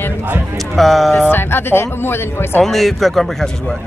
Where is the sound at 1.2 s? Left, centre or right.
Left.